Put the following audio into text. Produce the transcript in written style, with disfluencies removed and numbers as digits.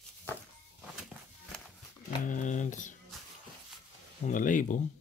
And on the label,